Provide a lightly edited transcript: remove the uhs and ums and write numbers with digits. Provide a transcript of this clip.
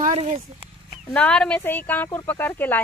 नहर में से। नहर में से ही कांकुर पकड़ के लाए।